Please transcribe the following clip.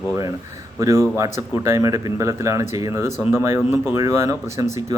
പോവുകയാണ്. ഒരു വാട്സപ്പ് കൂട്ടായ്മയുടെ പിൻബലത്തിലാണ് ചെയ്യുന്നത്. സ്വന്തമായി ഒന്നും പുകഴുവാനോ പ്രശംസിക്കുവാനോ.